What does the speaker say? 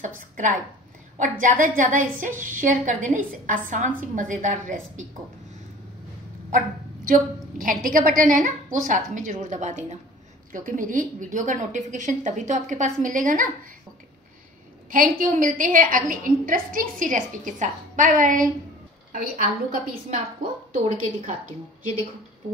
Subscribe और ज़्यादा से ज़्यादा इसे शेयर कर देना, इस आसान सी मज़ेदार रेसिपी को। और जो घंटे का बटन है ना, वो साथ में ज़रूर दबा देना, क्योंकि मेरी वीडियो का नोटिफिकेशन तभी तो आपके पास मिलेगा ना। Okay, thank you. मिलते हैं अगली इंटरेस्टिंग सी रेसिपी के साथ। Bye bye. अब ये आलू का पीस मैं आपको तोड़ के दिखाती हूँ। ये देखो।